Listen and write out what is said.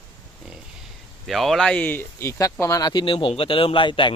เดี๋ยวไล่อีกสักประมาณอาทิตย์หนึ่งผมก็จะเริ่มไล่แต่ง